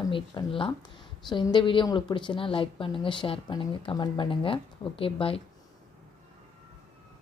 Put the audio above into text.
Meet பண்ணலாம். So இந்த video உங்களுக்கு பிடிச்சுன்னா லைக் பண்ணுங்கள், ஷேர் பண்ணுங்கள், கமெண்ட் பண்ணுங்கள். Okay, bye.